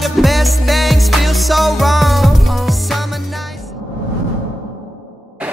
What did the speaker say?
The best things feel so wrong. Summer nights.